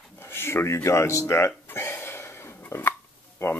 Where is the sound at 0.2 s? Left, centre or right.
Left.